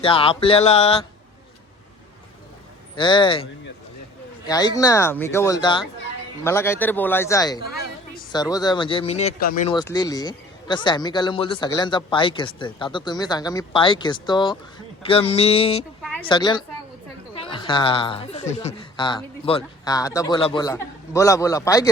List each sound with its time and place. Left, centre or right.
0.0 s speech: centre
2.9 s speech: centre
4.4 s speech: centre; by 9.6 s left
9.6 s speech: centre